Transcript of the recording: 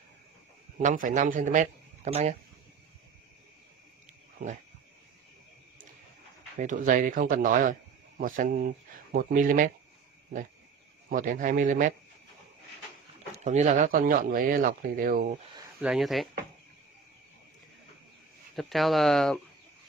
5,5 cm các bác nhé. Này. Về độ dày thì không cần nói rồi, 1 mm đây, 1 đến 2 mm. Hầu như là các con nhọn với lọc thì đều dày như thế. Tiếp theo là.